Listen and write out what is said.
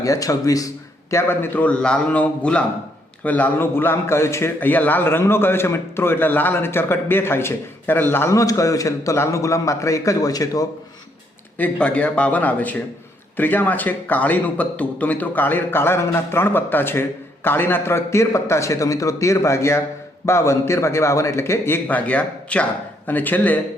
26. ત્યારબાદ મિત્રો, લાલનો ગુલામ. હવે લાલનો ગુલામ કયો છે? અહીંયા લાલ રંગનો કયો છે મિત્રો? એટલે લાલ અને ચરકટ બે થાય છે, ત્યારે લાલનો જ કયો છે? તો લાલનો ગુલામ માત્ર એક જ હોય છે, તો 1/52 આવે છે. ત્રીજામાં છે કાળીનું પત્તું. તો મિત્રો, કાળા રંગના ત્રણ પત્તા છે, કાળીના 13 પત્તા છે, તો મિત્રો, 13 ભાગ્યા 52, 13 ભાગ્યા 52 એટલે કે 1/4. અને છેલ્લે.